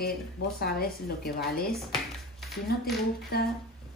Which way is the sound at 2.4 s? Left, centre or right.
Centre.